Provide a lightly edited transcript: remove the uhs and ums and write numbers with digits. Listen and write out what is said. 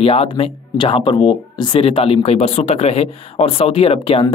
Riyadh में, जहां पर वो ज़ेर तालीम कई बरसों तक रहे और सऊदी अरब के अंदर।